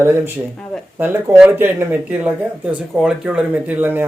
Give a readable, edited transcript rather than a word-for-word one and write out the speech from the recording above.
അല്ലേ ജംഷി? നല്ല ക്വാളിറ്റി ആയിട്ടുള്ള മെറ്റീരിയലൊക്കെ അത്യാവശ്യം ക്വാളിറ്റി ഉള്ള ഒരു മെറ്റീരിയൽ തന്നെയാണ്.